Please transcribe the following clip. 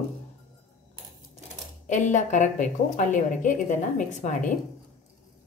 ಎಲ್ಲ ಕರಗಬೇಕು, ಅಲ್ಲಿವರೆಗೆ ಇದನ್ನು ಮಿಕ್ಸ್ ಮಾಡಿ.